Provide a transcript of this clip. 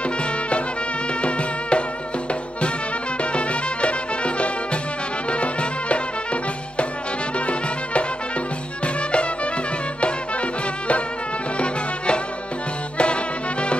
(no speech)